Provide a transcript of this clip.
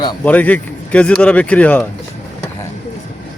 বড়ই কি কেজি দরে বিক্রি হয়? হ্যাঁ।